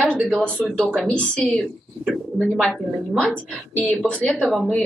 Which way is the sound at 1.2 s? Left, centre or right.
Centre.